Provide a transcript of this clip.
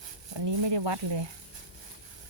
วันนี้ไม่ได้วัดเลย